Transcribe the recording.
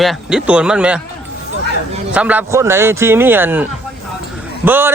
แม่ดิตวนมันแม่ สำหรับคนไหนที่มีอัน เบอร์